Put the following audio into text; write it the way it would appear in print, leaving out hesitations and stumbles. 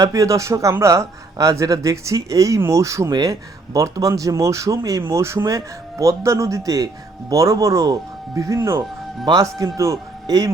প্রিয় দর্শক, আমরা যেটা দেখছি এই মৌসুমে, বর্তমান যে মৌসুম, এই মৌসুমে পদ্মা নদীতে বড় বড় বিভিন্ন মাছ কিন্তু এই।